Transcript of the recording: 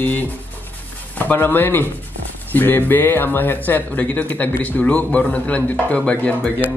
Apa namanya nih? Si BB sama headset. Udah gitu kita grease dulu, baru nanti lanjut ke bagian-bagian.